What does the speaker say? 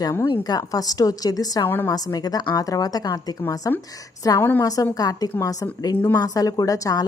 ఇంకా ఫస్ట్ వచ్చేది శ్రావణ మాసమే కదా, ఆ తర్వాత కార్తీక మాసం. శ్రావణ మాసం, కార్తీక మాసం రెండు మాసాలు కూడా చాలా.